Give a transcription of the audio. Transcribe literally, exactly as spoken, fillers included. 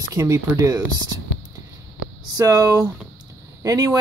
can be produced. So, anyway.